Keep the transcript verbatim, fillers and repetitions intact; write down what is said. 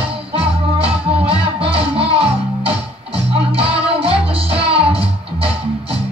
Walk around forevermore. I'm gonna work the straw.